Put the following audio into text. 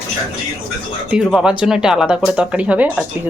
পিহুর বাবার জন্য এটা আলাদা করে তরকারি হবে, আর পিহু।